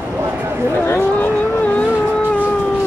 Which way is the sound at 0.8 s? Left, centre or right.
Left.